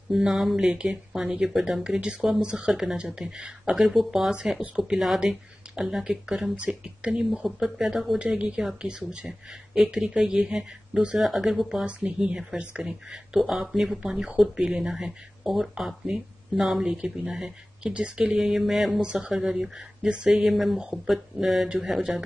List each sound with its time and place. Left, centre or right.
0.1 s speech: centre
7.4 s speech: centre
8.2 s speech: centre